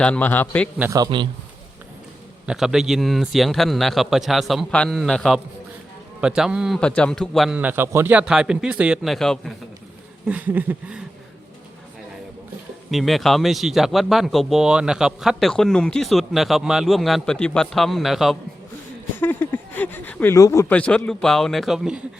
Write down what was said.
ารย์มหาเป็กนะครับนี่ นะครับได้ยินเสียงท่านนะครับ ประชาสัมพันธ์นะครับ ประจำประจำทุกวันนะครับขออนุญาตถ่ายเป็นพิเศษนะครับ นี่แม่ขาวแม่ชีจากวัดบ้านกบอนะครับ คัดแต่คนหนุ่มที่สุดนะครับ มาร่วมงานปฏิบัติธรรมนะครับ ไม่รู้พูดประชดหรือเปล่านะครับนี่